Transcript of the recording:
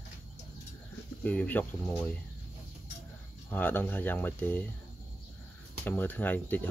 គឺវាភ្ចុកជាមួយហើយអត់ដឹងថាយ៉ាងម៉េចទេចាំមើលថ្ងៃបន្តិច។